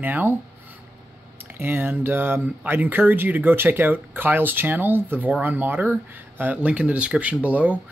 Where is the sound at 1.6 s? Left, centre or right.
Right.